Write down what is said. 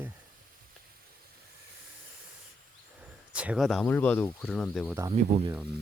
제가 남을 봐도 그러는데 뭐 남이 보면.